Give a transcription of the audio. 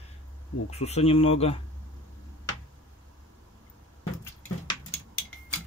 Уксуса немного.